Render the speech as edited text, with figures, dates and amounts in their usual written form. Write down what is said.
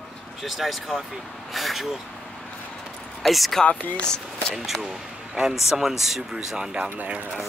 Just iced coffee and a Juul. Iced coffees and Juul. And someone's Subaru's on down there.